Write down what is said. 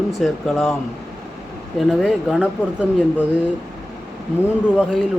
சேர்க்கலாம். எனவே கணப்பொருத்தம் என்பது மூன்று வகையில்.